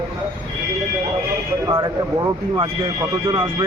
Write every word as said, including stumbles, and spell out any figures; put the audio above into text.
আর একটা বড় টিম আজকে কতজন আসবে?